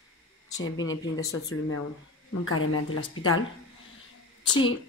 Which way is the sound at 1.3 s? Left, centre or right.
Left.